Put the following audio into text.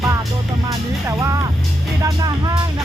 บาทโดยประมาณนี้แต่ว่าที่ด้านหน้าห้างนะ